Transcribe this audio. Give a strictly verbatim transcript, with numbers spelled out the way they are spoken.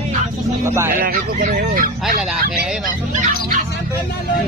Babae. Lalaki po pareho. Ay, lalaki. Ayun oh.